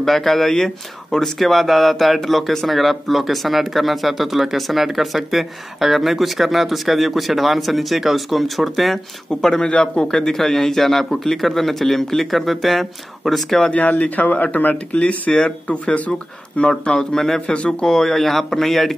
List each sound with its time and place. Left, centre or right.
0.0 s a man's voice: centre
9.6 s speech: left
10.1 s speech: centre
13.7 s speech: left; by 17.4 s centre
17.5 s speech: left
17.9 s a man's voice: centre